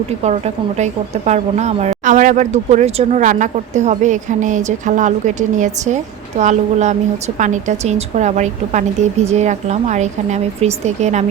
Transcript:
রুটি পরোটা কোনোটাই করতে পারবো না। আমার আবার দুপুরের জন্য রান্না করতে হবে। এখানে এই যে খালা আলু কেটে নিয়েছে, তো আলুগুলো আমি হচ্ছে পানিটা চেঞ্জ করে আবার একটু পানি দিয়ে ভিজিয়ে রাখলাম। আর এখানে আমি ফ্রিজ থেকে নামিয়ে